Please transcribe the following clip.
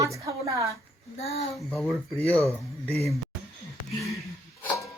মাছ খাবো না। বাবুর প্রিয় ডিম।